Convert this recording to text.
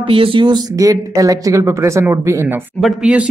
PSUs, GATE electrical preparation would be enough. But PSU